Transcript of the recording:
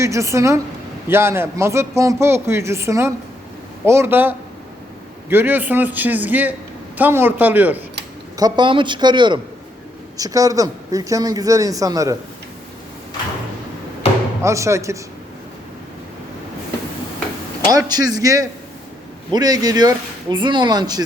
Okuyucusunun, yani mazot pompa okuyucusunun orada görüyorsunuz çizgi tam ortalıyor. Kapağımı çıkarıyorum. Çıkardım. Ülkemin güzel insanları. Al Şakir. Alt çizgi buraya geliyor. Uzun olan çizgi.